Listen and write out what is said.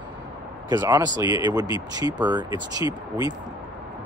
Because honestly, it would be cheaper. It's cheap. We